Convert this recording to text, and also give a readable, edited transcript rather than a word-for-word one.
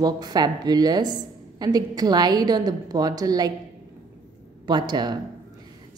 Work fabulous and they glide on the bottle like butter.